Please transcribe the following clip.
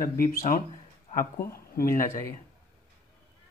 Beep sound आपको मिलना चाहिए।